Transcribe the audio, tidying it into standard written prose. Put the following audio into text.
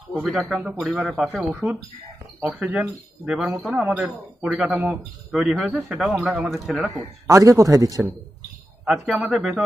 Covid আক্রান্ত পরিবারের পাশে ওষুধ, অক্সিজেন দেওয়ার মতনও আমাদের পরিকাঠামো তৈরি হয়েছে, সেটাও আমরা আমাদের ছেলেরা করছে। আজকে কোথায় দিচ্ছেন? আজকে আমাদের বেতন।